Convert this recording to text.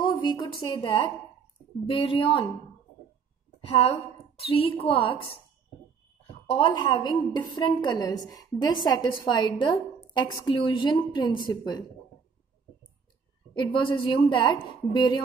We could say that baryon have three quarks, all having different colors. This satisfied the exclusion principle. It was assumed that baryon